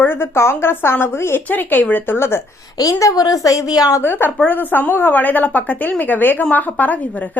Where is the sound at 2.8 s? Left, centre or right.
Left.